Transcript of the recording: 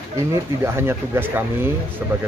Ini tidak hanya tugas kami sebagai